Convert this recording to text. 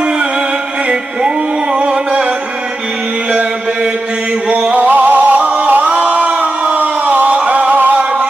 ينفقون إلا ابتغاء.